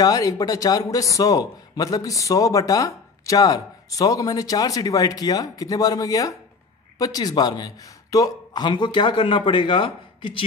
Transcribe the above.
1/4 गुणे 100, मतलब कि 100/4, 100 को मैंने 4 से डिवाइड किया, कितने बार में गया, 25 बार में। तो हमको क्या करना पड़ेगा कि।